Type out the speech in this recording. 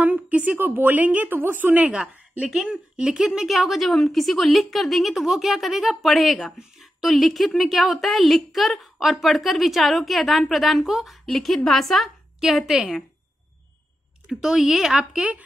हम किसी को बोलेंगे तो वो सुनेगा, लेकिन लिखित में क्या होगा, जब हम किसी को लिख कर देंगे तो वो क्या करेगा, पढ़ेगा। तो लिखित में क्या होता है, लिखकर और पढ़कर विचारों के आदान प्रदान को लिखित भाषा कहते हैं। तो ये आपके